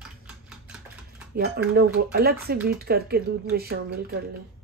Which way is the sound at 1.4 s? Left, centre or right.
Right.